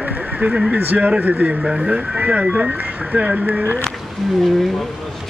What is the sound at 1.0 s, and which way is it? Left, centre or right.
Speech, right.